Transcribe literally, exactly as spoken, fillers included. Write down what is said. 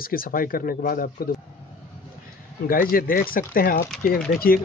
इसकी सफाई करने के बाद आपको गाइस ये देख सकते हैं आप कि देखिए।